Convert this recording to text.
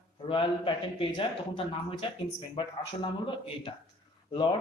Royal patent পেয়ে যায়, তখন তার নাম হয়ে যায় কিংসম্যান, বাট আসল নাম হলো এইটা, লর্ড।